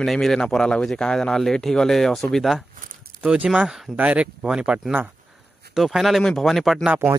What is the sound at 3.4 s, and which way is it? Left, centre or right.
Speech, centre.